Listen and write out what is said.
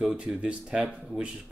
Go to this tab, which is